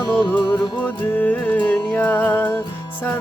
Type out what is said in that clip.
Olur bu dünya. Sen.